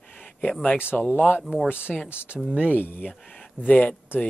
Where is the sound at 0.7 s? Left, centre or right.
Left.